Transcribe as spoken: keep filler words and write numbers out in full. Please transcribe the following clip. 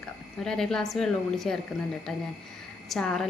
ഒരു അര ഗ്ലാസ് വെള്ളവും കൂടി ചേർക്കുന്നുണ്ട് കേട്ടോ ഞാൻ. ചാറ്.